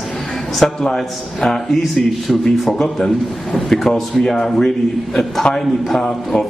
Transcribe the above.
Satellites are easy to be forgotten because we are really a tiny part of